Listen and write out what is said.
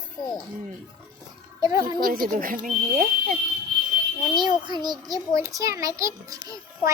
এবার কি করেছে দোকানে গিয়ে? উনি ওখানে গিয়ে বলছে আমাকে।